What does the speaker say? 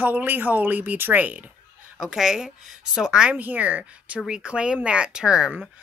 Wholly, wholly betrayed. Okay? So I'm here to reclaim that term.